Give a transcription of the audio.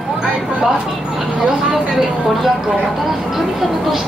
万民に福を広くご利益をもたらす神様とし